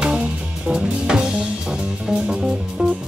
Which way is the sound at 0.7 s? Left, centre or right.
Centre.